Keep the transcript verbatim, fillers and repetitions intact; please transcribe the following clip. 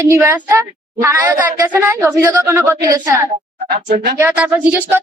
নিয়ে বেড়াচ্ছে, থানায়ও যাচ্ছে না, অভিযোগও কোনো করতে যাচ্ছে না। এবার তারপর জিজ্ঞেস।